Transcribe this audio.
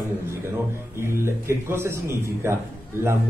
musica, no? Che cosa significa la